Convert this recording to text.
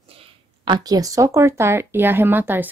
Aqui é só cortar e arrematar.